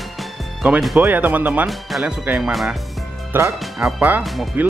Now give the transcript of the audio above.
Komen di bawah ya teman-teman, kalian suka yang mana? Truk apa mobil?